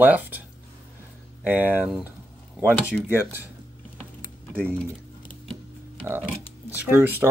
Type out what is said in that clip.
Left, and once you get the screw